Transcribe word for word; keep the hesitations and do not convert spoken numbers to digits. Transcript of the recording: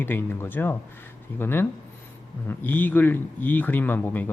되어 있는 거죠. 이거는 음, 이 글, 이 그림만 보면 이건.